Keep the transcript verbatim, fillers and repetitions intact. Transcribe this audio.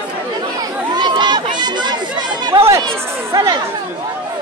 Wewe, silence.